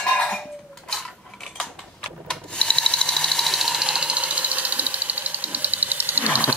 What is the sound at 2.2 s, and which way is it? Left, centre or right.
Sewing machine, centre.